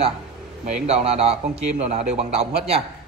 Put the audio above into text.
Nè, miệng đầu nè, con chim đồ nè đều bằng đồng hết nha.